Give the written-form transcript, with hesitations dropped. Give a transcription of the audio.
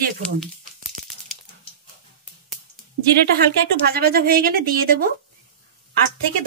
ফোড়ন। জিরেটা হালকা একটু ভাজা ভাজা হয়ে গেলে দিয়ে দেবো 8 থেকে